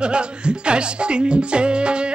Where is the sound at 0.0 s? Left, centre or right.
Right.